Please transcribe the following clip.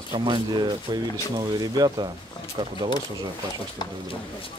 В команде появились новые ребята. Как удалось уже почувствовать друг друга?